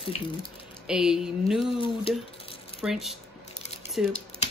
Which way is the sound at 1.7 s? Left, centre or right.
Centre.